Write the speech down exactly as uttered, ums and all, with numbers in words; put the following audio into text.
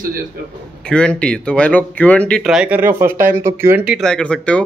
Suggest करता हूँ। Q N T. तो भाई लोग Q N T try कर रहे हो फर्स्ट टाइम तो Q N T try कर सकते हो।